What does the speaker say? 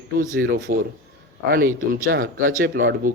204 आणि तुमच्या हक्काचे प्लॉट बुक.